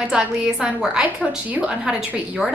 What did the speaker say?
Dog Liaison, where I coach you on how to treat your